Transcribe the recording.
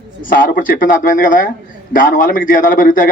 Sir ఇప్పుడు చెప్పింది అర్థమైంది కదా, దానివల్ల మీకు జీతాలు పెరుగుతాయి.